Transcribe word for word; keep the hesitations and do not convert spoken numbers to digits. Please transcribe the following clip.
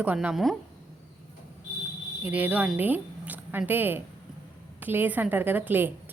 కొన్నాము. ఇదేదో అండి, అంటే క్లేస్ అంటారు కదా, క్లే.